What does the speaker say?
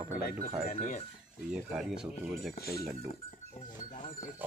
पे लड्डू खाए थे, तो ये खा रही है सुबह सुबह जगते ही लड्डू।